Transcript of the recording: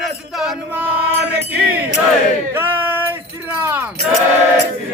Hanuman की जय. जय श्रीराम.